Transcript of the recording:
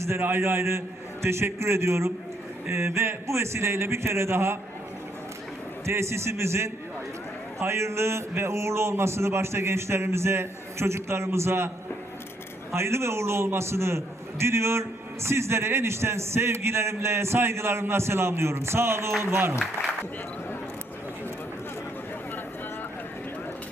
Sizlere ayrı ayrı teşekkür ediyorum. Ve bu vesileyle bir kere daha tesisimizin hayırlı ve uğurlu olmasını başta gençlerimize, çocuklarımıza hayırlı ve uğurlu olmasını diliyor. Sizlere en içten sevgilerimle, saygılarımla selamlıyorum. Sağ olun, var olun.